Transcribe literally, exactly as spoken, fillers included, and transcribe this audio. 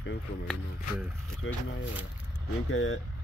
From you know. Yeah. Ɛso adwuma yɛ. Yɛnkɛyɛ.